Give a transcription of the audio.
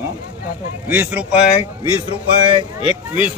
20 रुपये, 20 रुपये, 21.